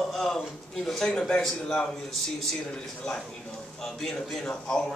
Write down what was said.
You know, taking a back seat allowed me to see it in a different light. You know, being an all-around.